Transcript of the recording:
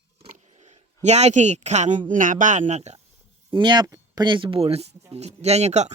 ยายที่ข้างหน้าบ้านน่ะ เมียพ่อใหญ่สมบูรณ์ ยายหยังก็